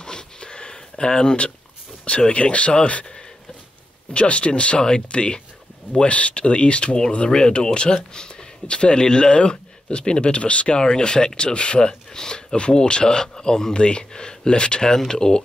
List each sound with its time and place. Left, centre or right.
0.0 s a sound: left
2.0 s speech: left
4.1 s speech: left
10.8 s speech: left
12.5 s speech: left